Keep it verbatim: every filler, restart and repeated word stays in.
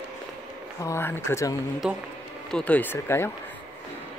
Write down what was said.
어, 한 그 정도 또 더 있을까요?